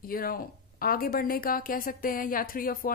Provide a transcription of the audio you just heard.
आगे बढ़ने का कह सकते हैं, या 3 ऑफ।